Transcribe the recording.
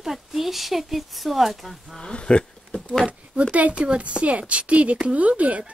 По 1500. Ага. Вот эти вот все 4 книги.